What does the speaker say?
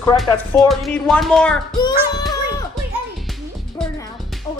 Correct, that's 4. You need one more. Wait, Eddie. Burnout. Oh,